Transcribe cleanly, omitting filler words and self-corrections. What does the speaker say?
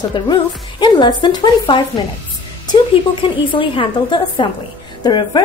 The roof in less than 25 minutes. Two people can easily handle the assembly. The reverse